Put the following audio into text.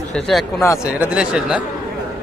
শেষে এক কোনা আছে, এটা দিলে শেষ না?